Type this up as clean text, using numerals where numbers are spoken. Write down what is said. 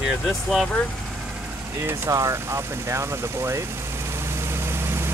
Here, this lever is our up and down of the blade.